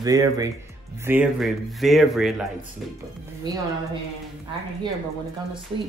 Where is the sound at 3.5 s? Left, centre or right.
Centre.